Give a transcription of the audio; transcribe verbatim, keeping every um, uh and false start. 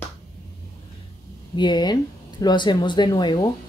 Bien, lo hacemos de nuevo.